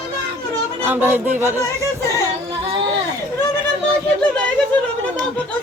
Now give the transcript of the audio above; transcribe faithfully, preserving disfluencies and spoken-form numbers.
আমরা এই দুইবারে।